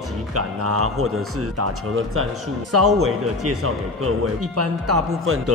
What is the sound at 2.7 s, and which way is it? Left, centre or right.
Speech, right.